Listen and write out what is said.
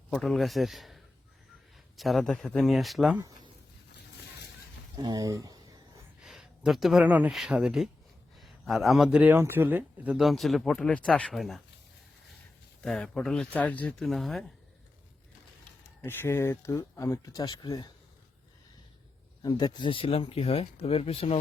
পটল গাছের চারা দেখাতে নিয়ে আসলাম। এই ধরতে পারেন অনেক স্বাদ এটি। আর আমাদের এই অঞ্চলে, এটা অঞ্চলে পটলের চাষ হয় না, তাই পটলের চাষ যেহেতু না হয় সেহেতু আমি একটু চাষ করে দেখতে চাইছিলাম কি হয়। তবে এর পিছনে।